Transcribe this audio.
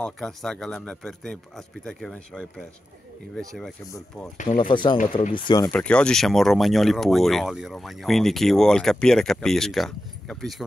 Che sta che per tempo, aspetta che vengo e peso. Invece va che bel posto. Non la facciamo la traduzione perché oggi siamo romagnoli puri. Romagnoli, quindi chi vuol capire capisca. Capiscono.